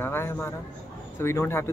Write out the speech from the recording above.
हुआ है हमारा, so we don't have to.